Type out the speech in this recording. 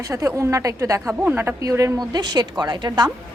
সাথে ওড়নাটা একটু দেখাবো। ওড়নাটা পিওরের মধ্যে শেড করা। এটার দাম?